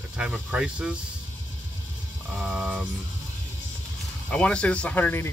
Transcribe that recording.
A Time of Crisis. I want to say this is 180